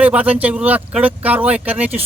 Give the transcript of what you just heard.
बाजांच्या विरोधात कडक कारवाई करण्याची.